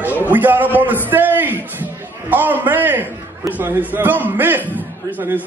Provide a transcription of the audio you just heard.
We got up on the stage our man, the myth,